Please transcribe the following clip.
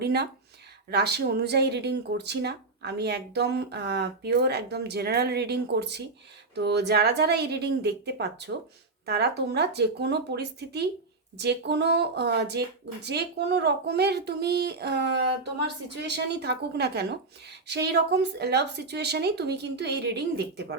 না, রাশি অনুযায়ী রিডিং করছি না, আমি একদম পিওর একদম জেনারেল রিডিং করছি। তো যারা যারা এই রিডিং দেখতে পাচ্ছ তারা তোমরা যে কোনো পরিস্থিতি, যে কোনো রকমের তুমি তোমার সিচুয়েশানই থাকুক না কেন, সেই রকম লাভ সিচুয়েশানেই তুমি কিন্তু এই রিডিং দেখতে পারো।